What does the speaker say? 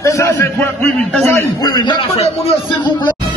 Ça c'est quoi? Oui, mwen dakò. Moun yo, silvouplè.